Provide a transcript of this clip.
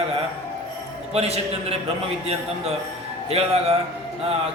ಉಪನಿಷತ್ತೆಂದರೆ ಬ್ರಹ್ಮವಿದ್ಯೆ ಅಂತಂದು ಹೇಳಿದಾಗ.